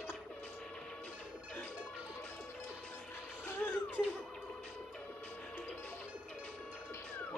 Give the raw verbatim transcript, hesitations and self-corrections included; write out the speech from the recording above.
痛い。